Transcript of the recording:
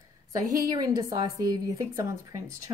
So here you're indecisive, you think someone's Prince